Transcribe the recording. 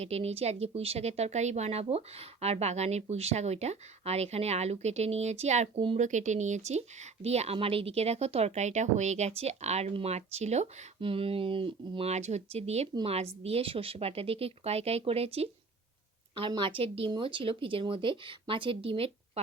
কেটে নিয়েছি। আজকে পুঁই শাকের তরকারি বানাবো, আর বাগানের পুঁই শাক ওইটা। আর এখানে আলু কেটে নিয়েছি আর কুমড়ো কেটে নিয়েছি। দিয়ে আমার এইদিকে দেখো তরকারিটা হয়ে গেছে। আর মাছ ছিল, মাছ হচ্ছে দিয়ে মাছ দিয়ে সর্ষে বাটা দিয়ে একটু কাই কাই করেছি। আর মাছের ডিমও ছিল ফ্রিজের মধ্যে, মাছের ডিমের।